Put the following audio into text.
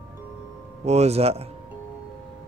What was that?